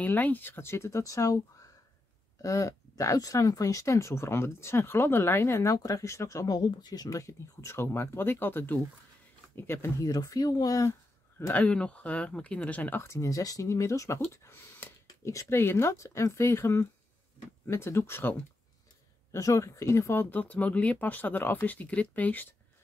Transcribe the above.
Je lijntjes gaat zitten, dat zou de uitstraling van je stencil veranderen. Dit zijn gladde lijnen en nou krijg je straks allemaal hobbeltjes omdat je het niet goed schoonmaakt. Wat ik altijd doe, ik heb een hydrofiel luier nog. Mijn kinderen zijn 18 en 16 inmiddels, maar goed. Ik spray het nat en veeg hem met de doek schoon. Dan zorg ik in ieder geval dat de modelleerpasta eraf is, die gridpaste.